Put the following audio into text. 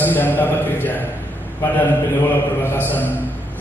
Dan Tata Kerja Badan Pengelola Perbatasan.